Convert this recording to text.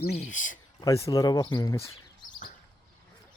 Kayısılara bakmıyorum hiç.